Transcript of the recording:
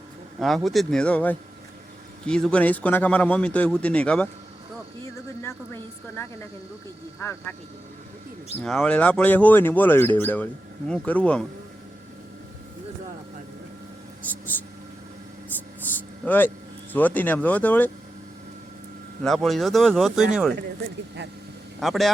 હા, હુતી જ નહીં તો ભાઈ. કી જુગને હિસકો નાખા મારા મમ્મી તોય હુતી નહીં કાબા. તો કી દુગન નાખો ભાઈ, હિસકો નાખે નાખીને દુખી ગઈ, હાવ થાકી ગઈ, હુતી નહીં. હા, વળી લાપડીએ હોય નહીં બોલો, ઈવડે ઈવડે વળી હું કરવું આમાં? જો ડોળા પાડી. ઓય, જોતી ને આમ જોવો તો વળી લાપોળી જોતો હોય, જોતુંય નહીં વળી. આપણે.